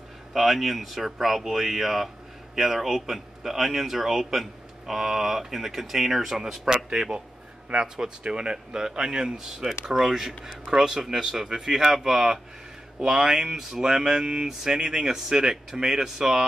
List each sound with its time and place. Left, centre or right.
0.3 s speech: centre